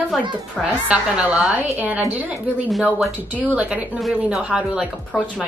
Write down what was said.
Of like depressed, not gonna lie, and I didn't really know what to do. Like I didn't really know how to like approach my